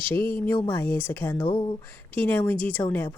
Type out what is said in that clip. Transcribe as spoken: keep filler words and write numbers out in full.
ရှိမြို့မရဲစခန်းသို့ပြည်နယ်ဝန်ကြီးချုပ်နှင့်။